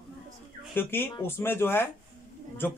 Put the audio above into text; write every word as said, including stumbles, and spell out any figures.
क्योंकि उसमें जो है जो।